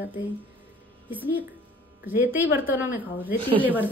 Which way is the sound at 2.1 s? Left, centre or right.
Centre.